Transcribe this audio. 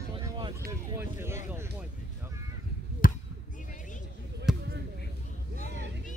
21, point, let's go, point.